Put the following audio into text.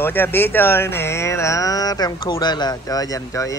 Cho bé chơi nè, đó, trong khu đây là cho dành cho em.